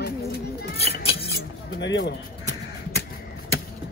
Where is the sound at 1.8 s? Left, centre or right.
Left.